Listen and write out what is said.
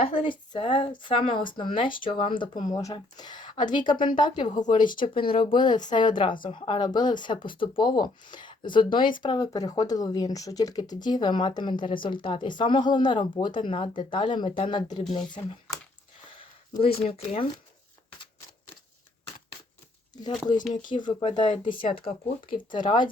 Наполегливість – це саме основне, що вам допоможе. А двійка пентаклів говорить, щоб ви не робили все одразу, а робили все поступово. З одної справи переходили в іншу. Тільки тоді ви матимете результат. І саме головне – робота над деталями та над дрібницями. Близнюки. Для близнюків випадає десятка кубків, це радість.